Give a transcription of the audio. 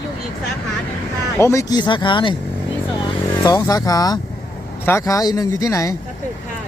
อยู่อีกสาขาหนึ่งค่ะ โอ้มีกี่สาขานี่ ที่สอง สองสาขา สาขาอีกหนึ่งอยู่ที่ไหน สตึกค่ะ